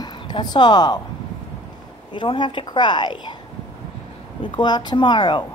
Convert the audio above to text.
That's all. You don't have to cry. We go out tomorrow.